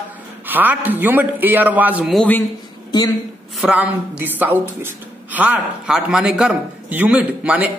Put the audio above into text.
Hot humid air was moving in from the south west. Hot, hot माने गर्म, humid माने